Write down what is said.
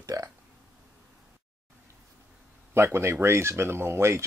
That. Like when they raised minimum wage.